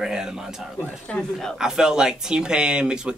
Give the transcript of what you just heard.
Had in my entire life. That's dope. I felt like T-Pain mixed with